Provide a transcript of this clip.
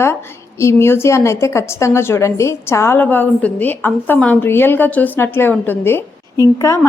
ఈ మ్యూజియాన్ని అయితే ఖచ్చితంగా చూడండి, చాలా బాగుంటుంది. అంతా మనం రియల్గా చూసినట్లే ఉంటుంది. ఇంకా.